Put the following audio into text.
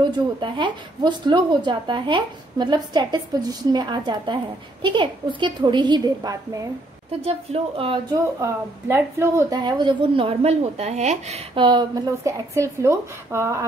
जो होता है वो स्लो हो जाता है, मतलब स्टेटिस पोजीशन में आ जाता है, ठीक है, उसके थोड़ी ही देर बाद में। तो जब फ्लो जो ब्लड फ्लो होता है वो जब वो नॉर्मल होता है, मतलब उसका एक्सियल फ्लो।